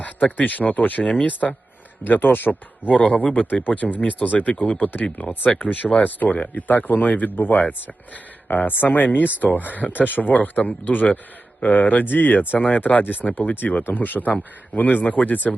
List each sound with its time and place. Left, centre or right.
0.0 s speech: left
2.0 s speech: left